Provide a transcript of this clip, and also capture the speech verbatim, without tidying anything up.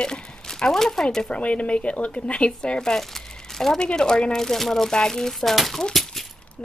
I want to find a different way to make it look nicer, but I thought they could organize it in little baggies, so oops.